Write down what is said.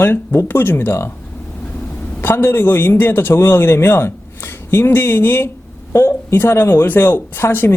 못 보여줍니다. 반대로 이거 임대인한테 적용하게 되면 임대인이 이 사람은 월세가 40.